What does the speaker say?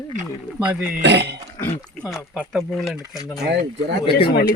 మాది పట్ట భూములండి కింద.